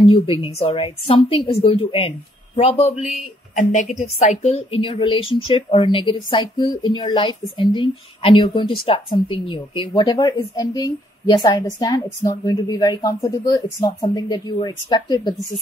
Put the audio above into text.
New beginnings, all right? Something is going to end. Probably a negative cycle in your relationship or a negative cycle in your life is ending, and you're going to start something new, okay? Whatever is ending, yes, I understand it's not going to be very comfortable. It's not something that you were expected, but this is